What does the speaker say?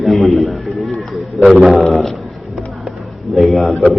ที่ ได้มา ในงานประเพ